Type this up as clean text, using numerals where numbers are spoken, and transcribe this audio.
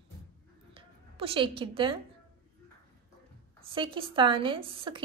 Bu şekilde 8 tane sık